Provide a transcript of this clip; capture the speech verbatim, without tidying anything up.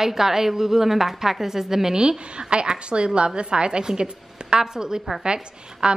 I got a Lululemon backpack. This is the mini. I actually love the size. I think it's absolutely perfect. Um,